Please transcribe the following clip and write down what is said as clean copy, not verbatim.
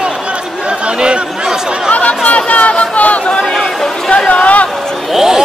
천천히. 하던 거 하자, 하던 거. 천천히 기다려.